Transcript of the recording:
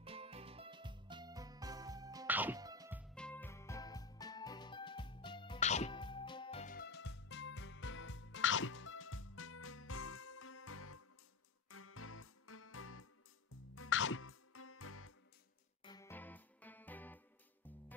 (no speech)